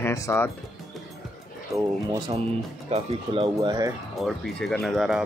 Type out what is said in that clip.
हैं 7, तो मौसम काफ़ी खुला हुआ है और पीछे का नज़ारा।